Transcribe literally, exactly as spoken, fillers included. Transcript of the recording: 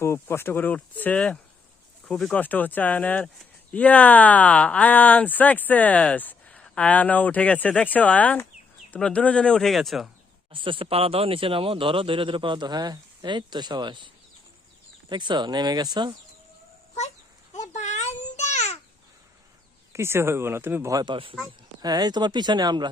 খুব কষ্ট করে উঠছে, খুবই কষ্ট হচ্ছে আয়ানের। ইয়া, আয়ান সাকসেস! আয়ানও উঠে গেছে, দেখছো আয়ান? তোমরা দুজনে উঠে গেছো। আস্তে আস্তে পাড়া দাও, নিচে নামো, ধরো, ধরে ধরে পাড়া দাও। হ্যাঁ, এই তো সাবাস, দেখছো নেমে গেছো। কিছু হইব না, তুমি ভয় পাও শুধু। হ্যাঁ, এই তোমার পিছনে আমরা।